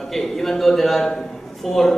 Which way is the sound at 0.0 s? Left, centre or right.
Centre.